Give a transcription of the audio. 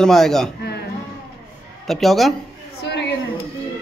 आएगा। तब क्या होगा? सूर्य।